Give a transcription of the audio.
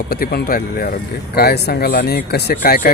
सभापती पण राहिलेले आरोग्य, काय सांगाल आणि कसे काय काय?